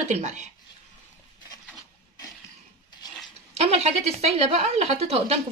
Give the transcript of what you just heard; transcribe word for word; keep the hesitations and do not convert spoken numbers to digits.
الملح. اما الحاجات السايله بقى اللي حطيتها قدامكم.